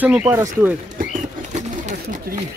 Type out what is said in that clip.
Цену пара стоит? Ну, прошу 3.